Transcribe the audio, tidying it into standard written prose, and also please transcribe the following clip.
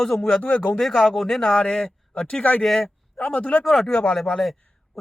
ဆိုမှုရသူ့ရဲ့ဂုဏ်သိက္ခာကိုနစ်နာတယ်ထိခိုက်တယ်အဲ့မှာသူလည်းပြောတာတွေ့ရပါလေပါလေ။